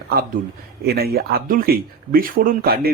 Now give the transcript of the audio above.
Abdul. NIA আব্দুলকেই বিস্ফোরণ কাণ্ডে।